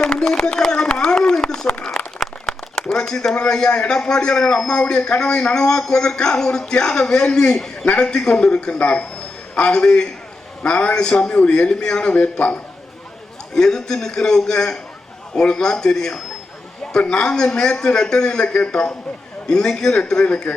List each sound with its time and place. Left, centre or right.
0.0 s a sound: centre
2.1 s speech: centre; by 12.5 s left
13.5 s speech: centre